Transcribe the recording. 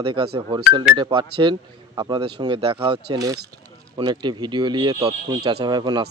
আমাদের কাছে হোলসেল রেটে পাচ্ছেন। আপনাদের সঙ্গে দেখা হচ্ছে নেক্সট কোনো একটি ভিডিও নিয়ে। ততক্ষণ চাচা ভাইপো।